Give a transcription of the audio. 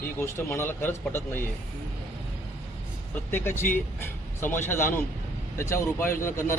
ही गोष्ट मनाला खरंच पटत नाही आहे. प्रत्येकाची समस्या जाणून त्याच्यावर उपाययोजना करणार.